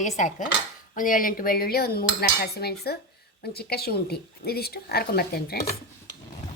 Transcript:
ಸಾಕು. ಒಂದು 7-8 ಬೆಳ್ಳುಳ್ಳಿ, ಒಂದು 3-4 ಹಸಿಮೆಣಸು, ಒಂದು ಚಿಕ್ಕ ಶುಂಠಿ, ಇದಿಷ್ಟು ಹರ್ಕೊಂಬರ್ತೇನೆ ಫ್ರೆಂಡ್ಸ್.